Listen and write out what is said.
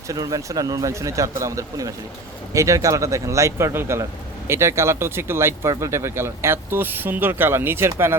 নূর mansion, আর নূর ম্যানশনের চারতলা আমাদের পূর্ণিমা শাড়ি। এটার কালারটা দেখেন, light purple colour. এটার কালারটা হচ্ছে একটু লাইট পার্পল টাইপের কালার, এত সুন্দর কালার। নিচের প্যানেল।